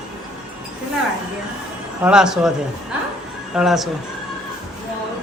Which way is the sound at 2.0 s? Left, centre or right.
Centre.